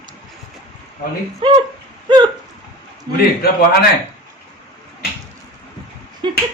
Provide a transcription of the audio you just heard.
বুঢ়ী, তই পঢ়া নাই?